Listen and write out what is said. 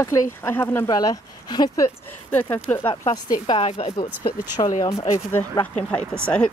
Luckily, I have an umbrella. I put that plastic bag that I bought to put the trolley on over the wrapping paper, so I hope.